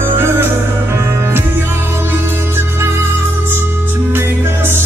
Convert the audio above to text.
We all need the clouds to make us.